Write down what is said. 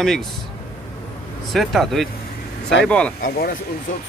Amigos, você tá doido? Isso aí, bola. Agora os outros.